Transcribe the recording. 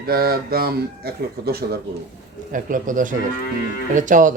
এটার দাম 1,10,000 করবো। 1,10,000। এটা চাওয়া।